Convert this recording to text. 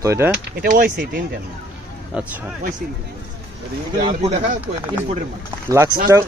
তো এটা? এটা ওয়াইসি, এটা ইন্ডিয়ান। আচ্ছা। ওয়াইসি ইম্পোর্টের মাল। লাক্সটা।